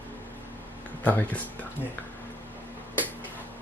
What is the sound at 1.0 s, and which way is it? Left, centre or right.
Speech, left.